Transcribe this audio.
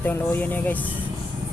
Ito yung luya niya, guys.